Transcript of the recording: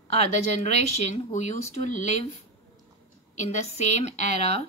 Are the generation who used to live in the same era.